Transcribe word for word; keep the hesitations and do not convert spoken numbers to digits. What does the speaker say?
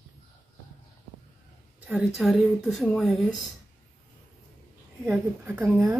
Jari-jari utuh semua ya guys. Ini kaki belakangnya.